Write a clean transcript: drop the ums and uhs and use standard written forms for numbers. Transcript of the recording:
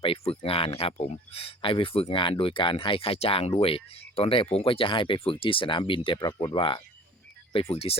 ไปฝึกงานครับผมให้ไปฝึกงานโดยการให้ค่าจ้างด้วย ตอนแรกผมก็จะให้ไปฝึกที่สนามบินแต่ปรากฏว่า ไปฝึกที่ส